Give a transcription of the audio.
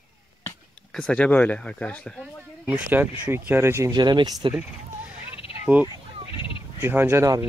Kısaca böyle arkadaşlar. Bulmuşken şu iki aracı incelemek istedim. Bu Cihancan abi.